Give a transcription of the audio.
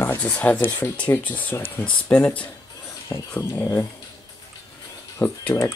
I just have this right here just so I can spin it, like from there, hook direct.